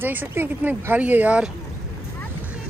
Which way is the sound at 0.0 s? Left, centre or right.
Centre.